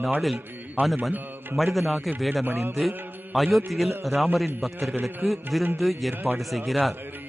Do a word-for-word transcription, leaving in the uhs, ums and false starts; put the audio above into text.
நாளில் அனுமன் மனிதனாக வேடமணிந்து அயோத்தியில் ராமரின் பக்தர்களுக்கு விருந்து ஏற்பாடு செய்கிறார்.